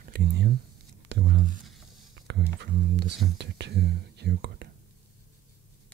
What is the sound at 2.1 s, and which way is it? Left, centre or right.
Speech, right.